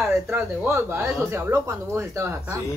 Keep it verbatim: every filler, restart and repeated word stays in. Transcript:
Detrás de vos, va. Eso se habló cuando vos estabas acá. Sí.